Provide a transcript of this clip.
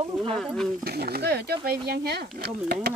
Có cho bay viên hết.